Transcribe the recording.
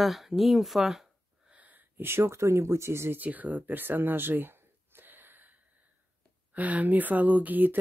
Нимфа, еще кто-нибудь из этих персонажей мифологии.